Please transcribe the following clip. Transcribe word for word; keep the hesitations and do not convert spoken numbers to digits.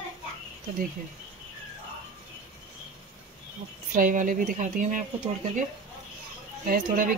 तो देखिए फ्राई वाले भी दिखाती हूँ मैं आपको तोड़ करके। गैस थोड़ा भी।